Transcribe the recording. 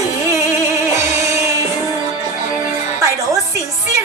大罗神仙。